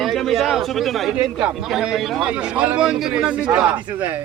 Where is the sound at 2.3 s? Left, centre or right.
Right.